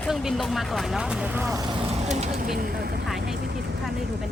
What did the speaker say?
เครื่องบินลงมาก่อนเนาะเดี๋ยวก็ขึ้นเครื่องบินเราจะถ่ายให้พี่ๆทุกท่านได้ดูกัน.